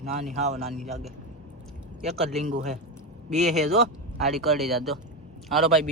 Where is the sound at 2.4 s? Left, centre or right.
Right.